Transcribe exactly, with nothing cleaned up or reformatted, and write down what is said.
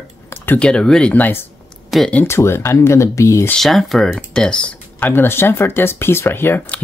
To get a really nice fit into it, I'm gonna be chamfer this. I'm gonna chamfer this piece right here.